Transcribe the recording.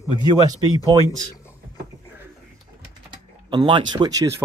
With USB points and light switches for